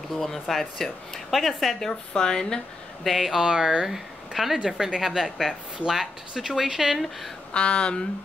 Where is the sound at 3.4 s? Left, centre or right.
Centre.